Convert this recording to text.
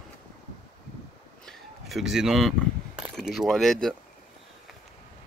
Feu xénon, feu de jour à LED.